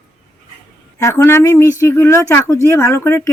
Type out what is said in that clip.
এখন আমি মিষ্টিগুলো চাকু দিয়ে ভালো করে।